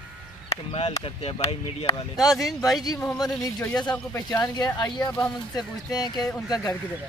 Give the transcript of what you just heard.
कमाल करते हैं भाई मीडिया वाले। नाज़रीन, भाई जी मोहम्मद हनीफ जोइया साहब को पहचान गए। आइए अब हम उनसे पूछते हैं कि उनका घर किधर है।